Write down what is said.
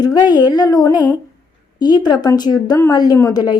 20 ఏళ్లలోనే ఈ ప్రపంచ యుద్ధం మళ్ళీ మొదలైంది.